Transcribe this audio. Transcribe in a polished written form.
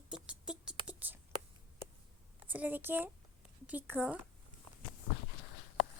Gittik gittik gittik. Sıradaki Rico.